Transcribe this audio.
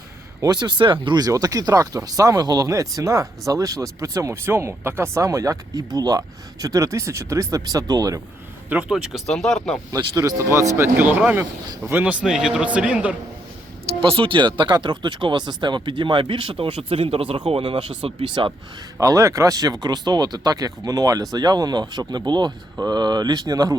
Ось і все, друзі, отакий трактор. Саме головне, ціна залишилась при цьому всьому така сама, як і була. 4350 доларів. Трьохточка стандартна на 425 кг, виносний гідроциліндр. По суті, така трьохточкова система підіймає більше, тому що циліндр розрахований на 650, але краще використовувати так, як в мануалі заявлено, щоб не було лишньої нагрузки.